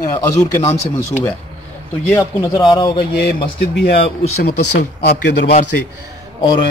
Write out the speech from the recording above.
हज़ूर के नाम से मंसूब है। तो ये आपको नज़र आ रहा होगा, ये मस्जिद भी है उससे मुतसल आपके दरबार से, और।